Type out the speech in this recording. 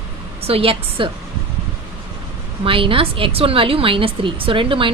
So x minus x1 value minus 3. So ரெண்டு.